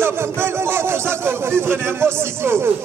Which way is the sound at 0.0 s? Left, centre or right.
Right.